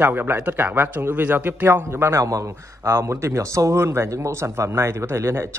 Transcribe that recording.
Chào và hẹn gặp lại tất cả các bác trong những video tiếp theo. Những bác nào mà muốn tìm hiểu sâu hơn về những mẫu sản phẩm này thì có thể liên hệ.